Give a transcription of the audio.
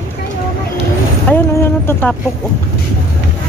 Ayun, ayun, tatapok oh.